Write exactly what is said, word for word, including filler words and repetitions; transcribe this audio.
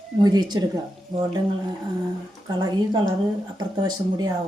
മുരിച്ചെടുക്കുക. Golden colour, ഈ colour അപ്പുറത്തെ വശം കൂടി ആവും.